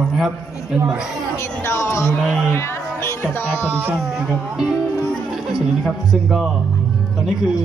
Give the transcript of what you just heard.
นะครับเป็นแบบ อยู่ใน กับ Air Condition นะครับ ส่วนนี้นะครับซึ่งก็ตอนนี้คือ